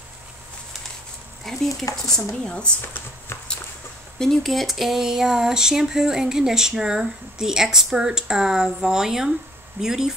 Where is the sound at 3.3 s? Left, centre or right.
Left.